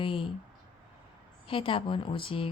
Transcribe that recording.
해답은 오직.